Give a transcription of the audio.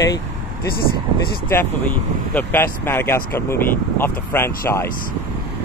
This is definitely the best Madagascar movie of the franchise.